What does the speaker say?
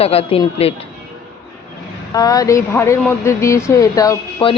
টাকা 3 প্লেট। আর এই ভাঁড়ের মধ্যে দিয়েছে এটা।